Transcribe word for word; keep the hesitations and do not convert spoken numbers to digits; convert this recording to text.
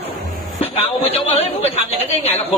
เอาไปเจ้าว่าเฮ้ยมึงไปทำอย่างนั้นได้ไงล่ะคน